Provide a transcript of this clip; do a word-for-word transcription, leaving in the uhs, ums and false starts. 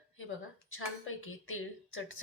हे बघा, छानपैकी तीळ चटचट.